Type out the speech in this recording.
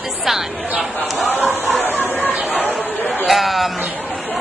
The sun.